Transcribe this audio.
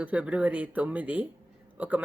ఫిబ్రవరి 9 ఒక.